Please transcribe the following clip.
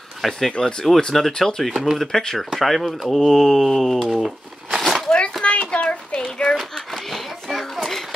I think, let's, ooh, it's another tilter. You can move the picture. Try moving. Oh. Where's my Darth Vader?